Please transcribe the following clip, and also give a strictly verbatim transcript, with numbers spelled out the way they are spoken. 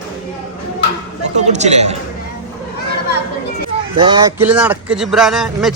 ഒക്കെ കുടിച്ചില്ലേ? ബാക്കിൽ നടക്ക് ജിബ്രാനെ.